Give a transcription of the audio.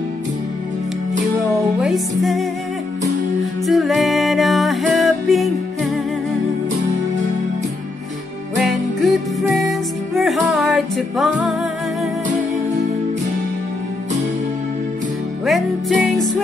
You were always there to lend a helping hand when good friends were hard to find. When things